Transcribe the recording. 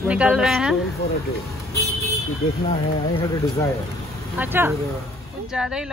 निकल रहे हैं। देखना है, I had a desire. अच्छा, कुछ ज़्यादा ही।